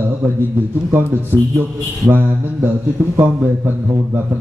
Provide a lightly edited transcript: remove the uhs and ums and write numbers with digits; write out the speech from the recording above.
Và gìn giữ chúng con được sử dụng và nâng đỡ cho chúng con về phần hồn và phần.